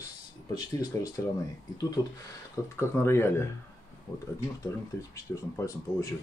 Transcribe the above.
По 4 с каждой стороны. И тут вот, как на рояле. Вот одним, вторым, третьим, четвертым пальцем по очереди.